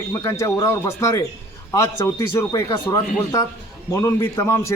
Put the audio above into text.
एकमेकांच्या उरावर बसणारे आज 3400 रुपये एका सुरात बोलतात. म्हणून मी तमाम.